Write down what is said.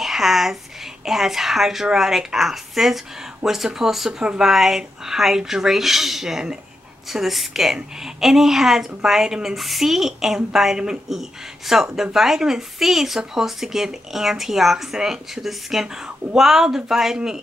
It has hyaluronic acids, which is supposed to provide hydration to the skin, and it has vitamin C and vitamin E. So the vitamin C is supposed to give antioxidant to the skin, while the vitamin